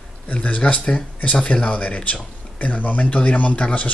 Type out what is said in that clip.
El desgaste es hacia el lado derecho. En el momento de ir a montar las